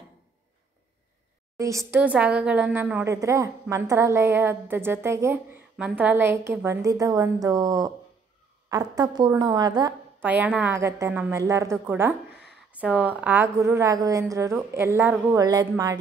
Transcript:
ಇಷ್ಟು ಜಾಗಗಳನ್ನು ನೋಡಿದರೆ ಮಂತ್ರಾಲಯದ ಜೊತೆಗೆ ಮಂತ್ರಾಲಯಕ್ಕೆ ಬಂದಿದ್ದ ಒಂದು ಅರ್ಥಪೂರ್ಣವಾದ ಪಯಣ ಆಗತ್ತೆ ನಮ್ಮೆಲ್ಲರದು ಕೂಡ. ಸೊ ಆ ಗುರು ರಾಘವೇಂದ್ರರು ಎಲ್ಲರಿಗೂ ಒಳ್ಳೇದು ಮಾಡಲಿ.